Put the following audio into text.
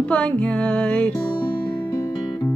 Companheiro.